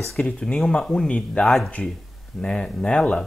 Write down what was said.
Escrito nenhuma unidade, né, nela.